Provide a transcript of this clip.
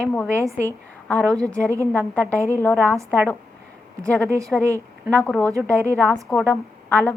వేసి ఆ రోజు జరిగిందంతా డైరీలో రాస్తాడు. జగదీశ్వరి, నాకు రోజు డైరీ రాసుకోవడం అలవాటు.